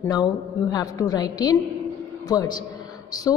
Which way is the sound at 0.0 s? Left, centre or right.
Centre.